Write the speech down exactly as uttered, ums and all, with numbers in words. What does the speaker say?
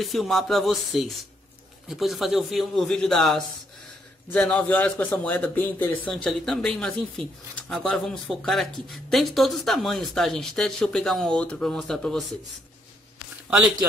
Filmar para vocês. Depois eu vou fazer o, o vídeo das dezenove horas com essa moeda bem interessante ali também, mas enfim, agora vamos focar aqui. Tem de todos os tamanhos, tá, gente? Até deixa eu pegar uma outra para mostrar para vocês. Olha aqui, ó.